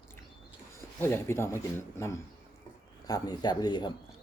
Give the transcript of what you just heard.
ก็อยากให้พี่น้องมากินนำ คาบนี้แซ่บอีหลีครับ